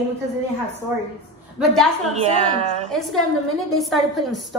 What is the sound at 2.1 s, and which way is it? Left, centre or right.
Speech, centre.